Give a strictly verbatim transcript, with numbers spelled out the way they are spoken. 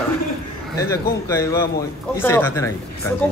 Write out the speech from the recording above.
え、じゃあ今回はもう一切立てない感じ。